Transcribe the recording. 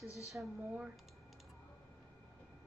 Does this have more?